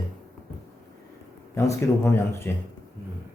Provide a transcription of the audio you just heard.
양수끼리 곱하면 양수지.